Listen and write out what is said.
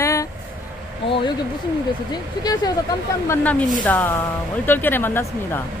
여기 무슨 휴게소지? 휴게소에서 깜짝 만남입니다. 얼떨결에 만났습니다.